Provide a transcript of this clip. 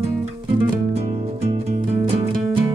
(no speech)